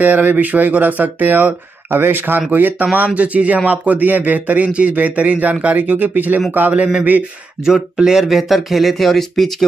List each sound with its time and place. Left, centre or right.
0.0 s speech: right
6.7 s speech: right
7.6 s speech: centre